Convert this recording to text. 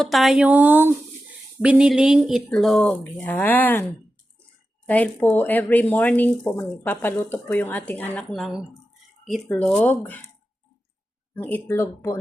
Tayong biniling itlog. Yan. Dahil po every morning po magpapaluto po yung ating anak ng itlog. Ang itlog po.